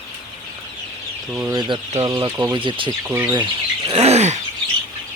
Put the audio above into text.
তো ওয়েদারটা আল্লাহ কবে যে ঠিক করবে।